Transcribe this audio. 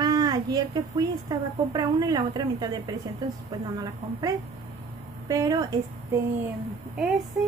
Ayer que fui estaba compra una y la otra mitad de precio, entonces pues no la compré. Pero ese.